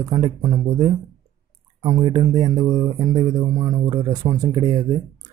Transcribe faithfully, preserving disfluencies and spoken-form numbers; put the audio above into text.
Contact பண்ணும்போது அவங்ககிட்டேருந்து எந்த ஒரு எந்த விதமான ஒரு ரெஸ்பான்ஸும் கிடையாது.